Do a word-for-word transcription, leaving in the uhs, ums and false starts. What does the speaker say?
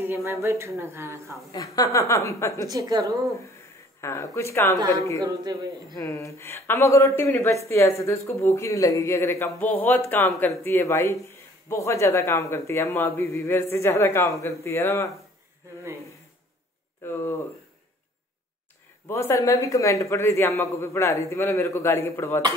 मैं बैठू ना खाना खाऊं, कुछ करो। हाँ, कुछ काम, करके। काम करो तो। हम्म अम्मा को रोटी भी नहीं बचती है ऐसे तो, उसको भूख ही नहीं लगेगी अगर एक काम। बहुत काम करती है भाई, बहुत ज्यादा काम करती है अम्मा, अभी भी मेरे से ज्यादा काम करती है ना माँ। नहीं। तो बहुत सारे मैं भी कमेंट पढ़ रही थी, अम्मा को भी पढ़ा रही थी, मैंने मेरे को गालियां पढ़वाती।